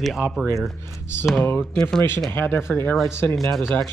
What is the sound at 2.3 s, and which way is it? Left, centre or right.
Speech, left.